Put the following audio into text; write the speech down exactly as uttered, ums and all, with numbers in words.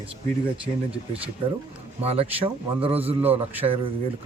స్పీడ్గా చేయండి అని చెప్పేసి చెప్పారు. మా లక్ష్యం వంద రోజుల్లో లక్ష ఇరవై ఐదు వేలు.